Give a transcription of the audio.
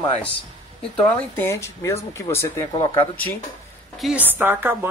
Mais. Então ela entende, mesmo que você tenha colocado tinta, que está acabando.